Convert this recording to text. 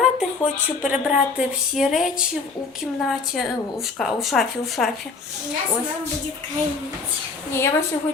Хочу перебрати всі речі у кімнаті, у шафі. Ось. Нас мама будет кормить. Ні, я вас сьогодні.